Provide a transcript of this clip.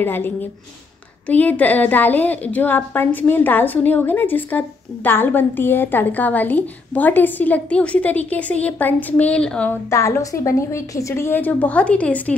डालेंगे। तो ये दालें जो आप पंचमेल दाल सुने होंगे ना, जिसका दाल बनती है तड़का वाली, बहुत टेस्टी लगती है। उसी तरीके से ये पंचमेल दालों से बनी हुई खिचड़ी है जो बहुत ही टेस्टी।